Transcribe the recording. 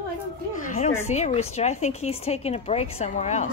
I don't see a rooster. I think he's taking a break somewhere else.